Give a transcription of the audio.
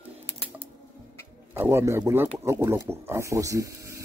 Àwa omi àgbọn lọ́pọ̀lọpọ̀ á fọ́ sí.